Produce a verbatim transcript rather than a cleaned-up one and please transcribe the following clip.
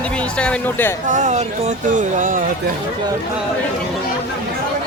দিবি ইনস্টাগ্রামের নোটে। আর কত রাত।